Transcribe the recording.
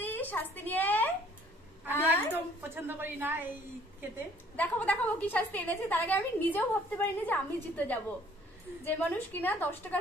শাস্তি নিয়ে। আমি একদম পছন্দ করি না এই খেতে। দেখাবো দেখাবো কি শাস্তি এনেছে। তার আগে আমি নিজেও ভাবতে পারিনি যে আমি জিতে যাব। যে মানুষ কিনা 10 টাকার।